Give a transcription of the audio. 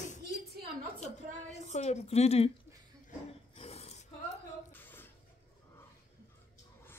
Eating, I'm not surprised. I am greedy.